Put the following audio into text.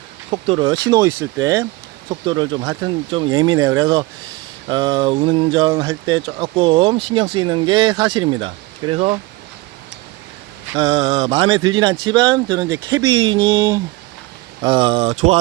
속도를 신호 있을 때 속도를 좀 하여튼 좀 예민해요. 그래서 운전할 때 조금 신경 쓰이는 게 사실입니다. 그래서 마음에 들진 않지만 저는 이제 캐빈이 좋아.